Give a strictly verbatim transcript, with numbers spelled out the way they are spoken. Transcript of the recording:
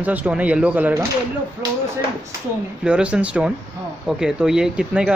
सा स्टोन है? Yellow colour का, yellow fluorescent stone है। Fluorescent stone. हाँ। ओके, तो ये कितने का?